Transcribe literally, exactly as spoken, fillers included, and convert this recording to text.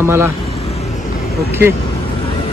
आम्हाला. ओके.